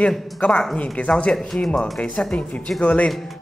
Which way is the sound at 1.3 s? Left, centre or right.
Centre.